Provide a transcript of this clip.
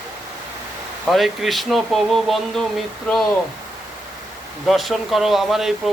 হরে কৃষ্ণ প্রভু বন্ধু মিত্র, দর্শন করো আমার এই।